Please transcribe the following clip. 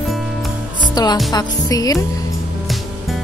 Setelah vaksin.